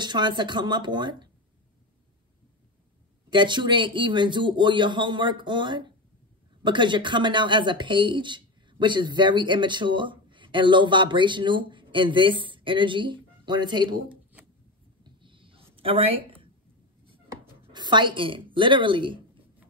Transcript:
Trying to come up on that you didn't even do all your homework on because you're coming out as a page, which is very immature and low vibrational in this energy on the table. All right? Fighting, literally.